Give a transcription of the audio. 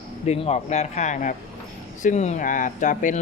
ดึงออกด้านข้างนะครับ ซึ่งอาจจะเป็น